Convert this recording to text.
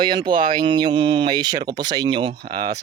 Ayan po aking yung may share ko po sa inyo.